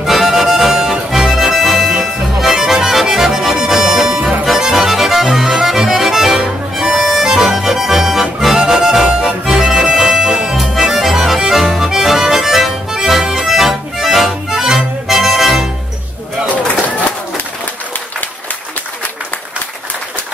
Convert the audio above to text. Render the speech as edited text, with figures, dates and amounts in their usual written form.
(no speech)